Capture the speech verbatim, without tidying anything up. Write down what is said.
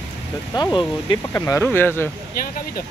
Tak tahu aku, di Pekanbaru biasa. Yang akap itu?